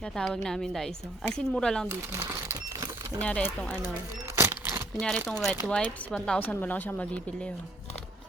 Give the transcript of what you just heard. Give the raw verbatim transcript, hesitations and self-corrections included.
Katawag namin Daiso. As in, mura lang dito. Kunyari itong ano, kunyari itong wet wipes, one thousand mo lang siya mabibili. Oh.